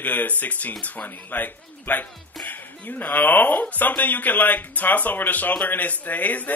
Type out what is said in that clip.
Good 16, 20. Like, you know, something you can like toss over the shoulder and it stays there.